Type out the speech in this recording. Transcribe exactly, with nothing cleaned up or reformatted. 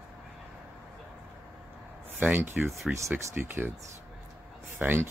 Thank you, three sixty Kids. Thank